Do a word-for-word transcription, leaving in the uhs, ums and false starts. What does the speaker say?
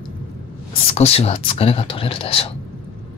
少しは疲れが取れるでしょう。